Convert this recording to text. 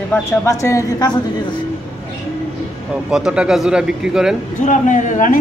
বাচ্চা বাচ্চা এনে দিয়ে কাঁচা দিয়ে দিতেছে। ও, কত টাকা জোড়া বিক্রি করেন? জোড়া আপনার রানিং।